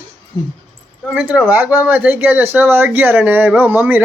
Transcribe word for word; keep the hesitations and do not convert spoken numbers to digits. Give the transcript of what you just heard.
તો મિત્રો, વાગવામાં થઈ ગયા છે સવા અગિયાર અને બહુ મમ્મી.